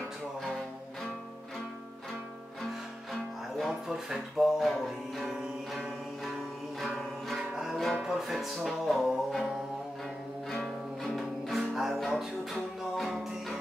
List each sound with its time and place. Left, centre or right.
3.1 s music: centre
10.5 s music: centre